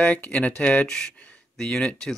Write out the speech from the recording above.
Back and attach the unit to